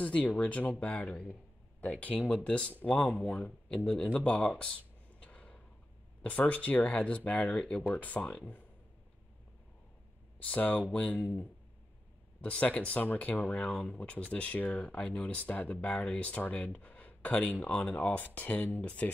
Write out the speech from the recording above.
This is the original battery that came with this lawnmower in the box. The first year I had this battery, it worked fine. So when the second summer came around, which was this year, I noticed that the battery started cutting on and off 10 to